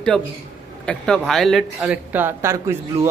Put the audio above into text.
একটা ভায়োলেট আর একটা turquoise blue.